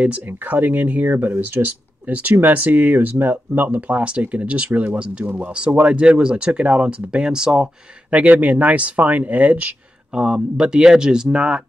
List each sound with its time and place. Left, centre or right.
0.0 s speech: right
8.1 s speech: right
10.1 s speech: centre